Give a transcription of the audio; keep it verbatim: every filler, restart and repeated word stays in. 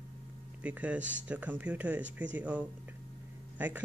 because the computer is pretty old. I